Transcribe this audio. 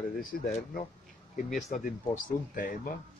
Di Siderno, che mi è stato imposto un tema.